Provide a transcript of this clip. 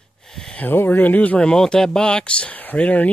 And what we're going to do is we're going to mount that box right underneath.